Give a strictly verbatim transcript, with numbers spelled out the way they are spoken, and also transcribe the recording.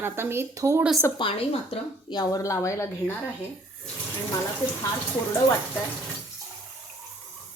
आता मी थोडंसं पाणी मात्र यावर लावायला घेणार आहे आणि मला ते फार कोरडं वाटतं आहे.